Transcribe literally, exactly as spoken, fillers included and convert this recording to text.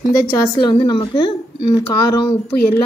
இந்த சாஸில் வந்து நமக்கு காரம், உப்பு எல்லாம்.